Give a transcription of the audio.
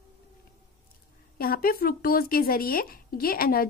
यहाँ पे फ्रुक्टोज के जरिए ये एनर्जी।